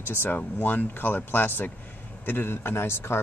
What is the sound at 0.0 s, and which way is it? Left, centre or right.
Speech, left.